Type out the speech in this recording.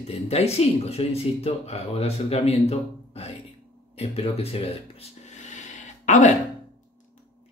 75. Yo insisto, hago el acercamiento ahí. Espero que se vea después. A ver.